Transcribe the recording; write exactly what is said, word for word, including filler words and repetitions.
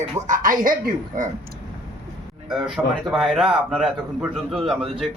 I hate you. হ্যাঁ। সম্মানিত ভাইরা, আপনারা এতক্ষণ পর্যন্ত আমাদের যে।